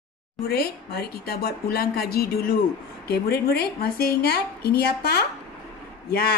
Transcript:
Murid, mari kita buat ulang kaji dulu. Okey, murid-murid masih ingat ini apa? Ya,